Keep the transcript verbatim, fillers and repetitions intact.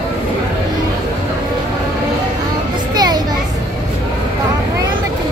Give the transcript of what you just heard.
അവസ്ഥയായി ഗൈസ്, പറയാൻ പറ്റില്ല.